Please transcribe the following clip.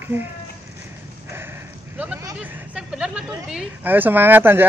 Lho metu ndi? Sing bener metu ndi? Ayo semangat anjak.